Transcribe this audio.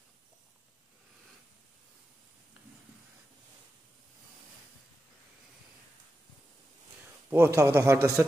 Bu otaqda hardasa.